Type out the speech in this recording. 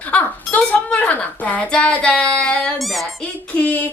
아, 또 선물 하나. 짜자잔, 나이키.